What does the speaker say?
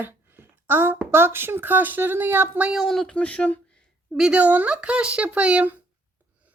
Aa, bak şimdi kaşlarını yapmayı unutmuşum. Bir de onunla kaş yapayım.